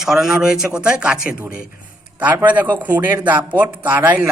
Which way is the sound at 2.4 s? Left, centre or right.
Right.